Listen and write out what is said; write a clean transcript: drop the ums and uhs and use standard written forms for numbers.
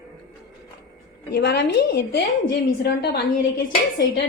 এবার আমি এতে যে মিশ্রণটা বানিয়ে রেখেছি সেইটা